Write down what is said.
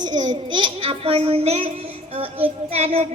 તે આપણને એકતાનો.